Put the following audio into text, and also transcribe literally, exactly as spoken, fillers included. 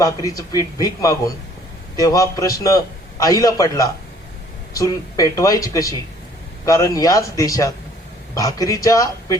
भाकरीचं पीठ भीक मागून. तेव्हा प्रश्न आईला पडला, चूल पेटवायची कशी? कारण याच देशात भाकरीच्या पीठ.